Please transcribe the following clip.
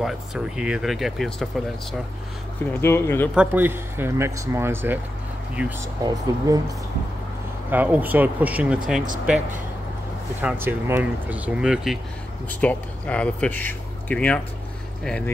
Like through here that are gappy and stuff like that. So if you're going to do it, you're going to do it properly and maximize that use of the warmth. Also pushing the tanks back, you can't see at the moment because it's all murky, will stop the fish getting out, and